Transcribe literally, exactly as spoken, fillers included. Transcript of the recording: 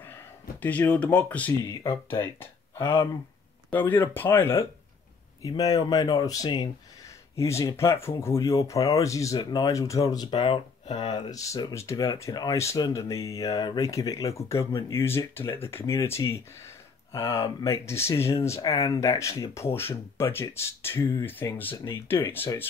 Digital democracy update. Um, well, we did a pilot you may or may not have seen using a platform called Your Priorities that Nigel told us about. Uh, that's, that was developed in Iceland, and the uh, Reykjavik local government use it to let the community um, make decisions and actually apportion budgets to things that need doing. So it's